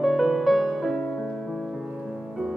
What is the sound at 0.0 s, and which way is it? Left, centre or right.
Music, centre.